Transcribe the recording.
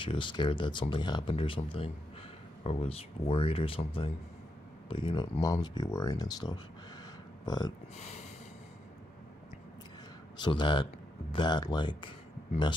She was scared that something happened or something, or was worried or something. But you know, moms be worrying and stuff. But so that like messed.